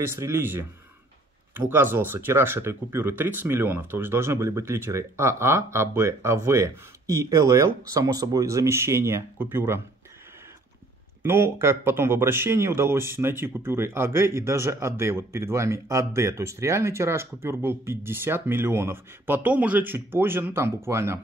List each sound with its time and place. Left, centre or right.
0.1 s speech: centre
11.2 s speech: centre